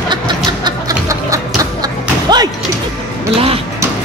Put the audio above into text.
Ay! Wala!